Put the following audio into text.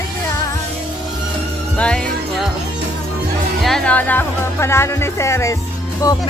Bye po. Yan o, panalo ni Ceres. Coke.